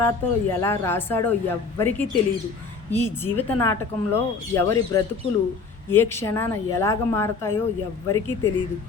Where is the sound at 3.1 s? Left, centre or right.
Centre.